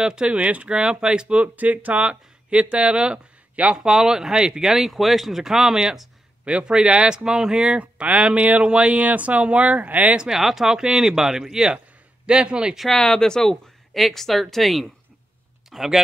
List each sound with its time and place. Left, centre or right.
0.0 s speech: right
1.5 s speech: right
3.8 s speech: centre
4.7 s speech: centre
6.4 s speech: right
8.6 s speech: right
8.9 s speech: right
10.1 s speech: centre
12.3 s speech: right
12.9 s speech: centre